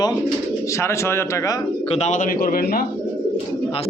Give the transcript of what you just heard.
কম 6500 টাকা, কেউ দামাদামি করবেন না।